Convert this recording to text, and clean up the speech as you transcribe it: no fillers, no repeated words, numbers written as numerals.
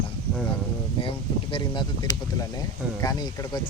నాకు మేము పుట్టి పెరిగినంత తిరుపతిలోనే, కానీ ఇక్కడికి వచ్చి.